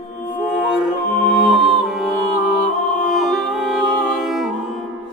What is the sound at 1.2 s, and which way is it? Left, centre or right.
Music, centre.